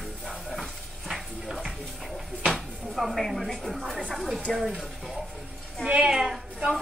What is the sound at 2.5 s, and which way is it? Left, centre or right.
A woman's voice, centre.